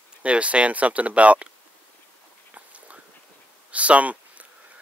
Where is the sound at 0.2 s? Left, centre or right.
Right.